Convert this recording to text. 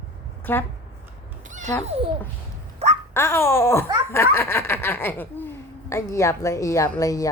Clap, clap. อ้าว อ่ะเหยียบเลยเหยียบเลยเหยียบ。